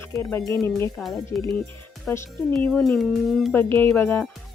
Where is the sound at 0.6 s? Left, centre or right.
Centre.